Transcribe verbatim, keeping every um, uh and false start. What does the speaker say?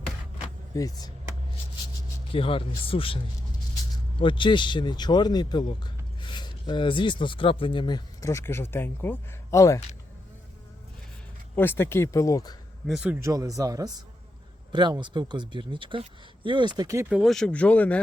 Дивіться, який гарний, сушений, очищений чорний пилок. Е, Звісно, з крапленнями трошки жовтенького, але ось такий пилок несуть бджоли зараз, прямо з пилкозбірничка. І ось такий пилочок бджоли.